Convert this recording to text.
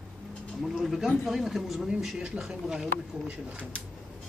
המון דברים, וגם דברים אתם מוזמנים שיש לכם רעיון מקורי שלכם.